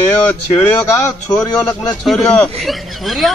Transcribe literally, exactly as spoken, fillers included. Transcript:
ए छेड़ियो का छोरियो लक मले छोरियो। छोरियो।